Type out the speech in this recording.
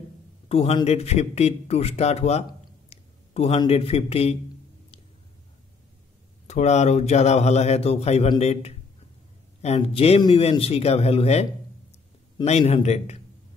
250 to start हुआ, 250 थोड़ा और ज़्यादा वाला है तो 500 and J mu N C का वैल्यू है 900।